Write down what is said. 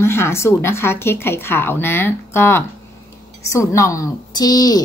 หาสูตรนะคะ เค้กไข่ขาวนะ ก็ สูตรหน่องที่